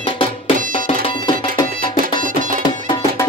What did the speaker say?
(no speech)